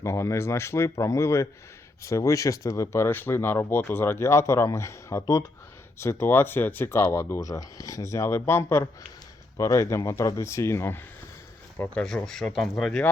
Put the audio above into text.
Не знайшли, промили, все вичистили, перейшли на роботу з радіаторами. А тут ситуація цікава дуже. Зняли бампер, перейдемо традиційно, покажу, що там з радіатором.